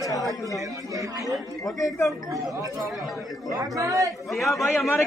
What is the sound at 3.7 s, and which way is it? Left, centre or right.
Speech, right.